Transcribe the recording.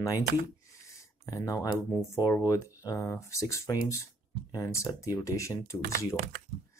90. And now I'll move forward 6 frames and set the rotation to 0.